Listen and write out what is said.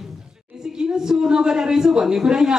किन सो नगरे रहेछ भन्ने कुरा यहाँ।